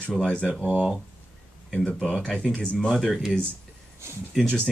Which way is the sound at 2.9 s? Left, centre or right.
Centre.